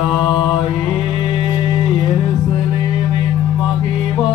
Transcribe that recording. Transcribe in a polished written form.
எருசலேமின் மகிமை.